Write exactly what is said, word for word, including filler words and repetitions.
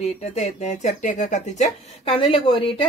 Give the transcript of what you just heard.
ചിരട്ടയൊക്കെ കത്തിച്ച് കനൽ കോരിയിട്ട്.